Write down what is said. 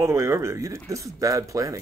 All the way over there. This is bad planning.